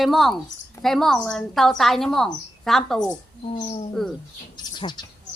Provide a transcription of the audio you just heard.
หม่อง ใส่หม่องเต่าตายในหม่องสามตัว เออ ค่ะ